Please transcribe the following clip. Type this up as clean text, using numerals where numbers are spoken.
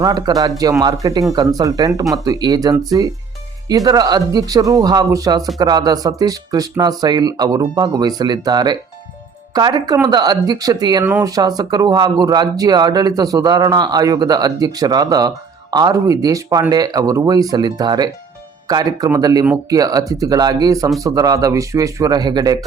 ಕರ್ನಾಟಕ ರಾಜ್ಯ marketing consultant ಮತ್ತು agency ಇದರ ಅಧ್ಯಕ್ಷರು ಹಾಗೂ ಶಾಸಕರಾದ ಸತೀಶ್ ಕೃಷ್ಣ ಸೈಲ್ ಅವರು ಭಾಗವಹಿಸಲಿದ್ದಾರೆ. ಕಾರ್ಯಕ್ರಮದ ಅಧ್ಯಕ್ಷತೆಯನ್ನು ಶಾಸಕರು ಹಾಗೂ ರಾಜ್ಯ ಆಡಳಿತ ಸುಧಾರಣಾ ಆಯೋಗದ ಅಧ್ಯಕ್ಷರಾದ ಆರ್.ವಿ. ದೇಶಪಾಂಡೆ ಅವರು ವಹಿಸಲಿದ್ದಾರೆ. ಕಾರ್ಯಕ್ರಮದಲ್ಲಿ ಮುಖ್ಯ ಅತಿಥಿಗಳಾಗಿ ಸಂಸದರಾದ ವಿಶ್ವೇಶ್ವರ ಹೆಗಡೆ.